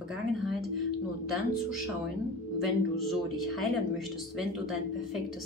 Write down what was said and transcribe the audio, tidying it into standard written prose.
Vergangenheit nur dann zu schauen, wenn du so dich heilen möchtest, wenn du dein perfektes